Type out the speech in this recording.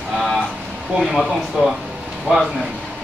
Помним о том, что важным